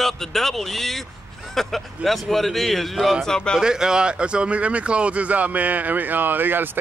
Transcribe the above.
Up the W. That's what it is. You know what I'm talking about? But so let me close this out, man. I mean, they got to stay.